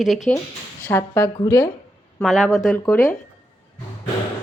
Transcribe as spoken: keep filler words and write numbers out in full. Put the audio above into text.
রেখে সাত পাক ঘুরে মালা বদল করে।